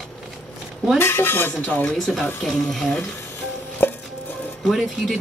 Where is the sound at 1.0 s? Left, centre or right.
Left.